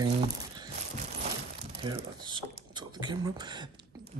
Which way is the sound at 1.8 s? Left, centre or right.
Centre.